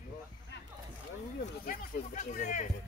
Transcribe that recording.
Ja mówiłem, że to jest twoje zboczenie zawodowe.